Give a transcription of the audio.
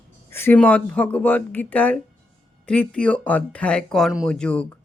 শ্রীমদ্ভগবদ্গীতার তৃতীয় অধ্যায় কর্মযোগ।